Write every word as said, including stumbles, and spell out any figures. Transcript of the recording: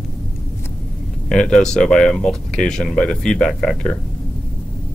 And it does so by a multiplication by the feedback factor.